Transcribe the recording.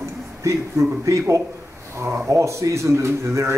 group of people, all seasoned in their